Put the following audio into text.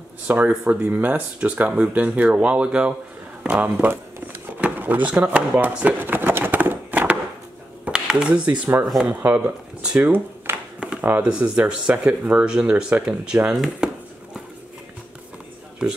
Sorry for the mess, just got moved in here a while ago, but we're just gonna unbox it. This is the Smarthome Hub 2. This is their second version, their second gen. Just